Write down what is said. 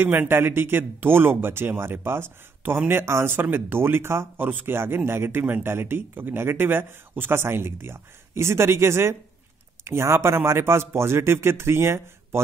Mentality के 2 लोग बचे हमारे पास, तो हमने आंसर में 2 लिखा और उसके आगे नेगेटिव मेंटालिटी, क्योंकि नेगेटिव है उसका साइन लिख दिया। इसी तरीके से यहां पर हमारे पास पॉजिटिव के 3 हैं।